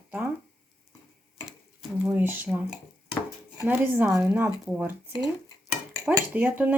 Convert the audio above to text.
Вийшла. Нарізаю на порції. Бачите, я.